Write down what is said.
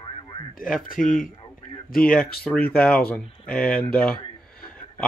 FTDX 3000, and